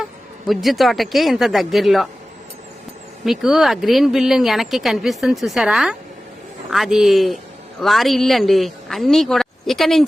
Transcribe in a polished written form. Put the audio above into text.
బుజ్జి తోటకి ఇంత దగ్గరలో మీకు ఆ గ్రీన్ బిల్డింగ్ వెనక్కి కనిపిస్తుంది చూసారా, అది వారి ఇల్లు అండి. అన్నీ కూడా ఇక నుంచి.